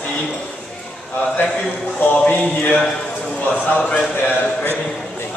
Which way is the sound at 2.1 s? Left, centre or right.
Left.